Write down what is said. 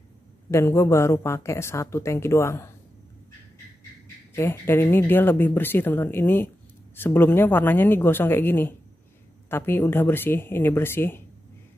Dan gue baru pakai satu tangki doang. Oke, dan ini dia lebih bersih teman-teman. Ini sebelumnya warnanya nih gosong kayak gini, tapi udah bersih, ini bersih.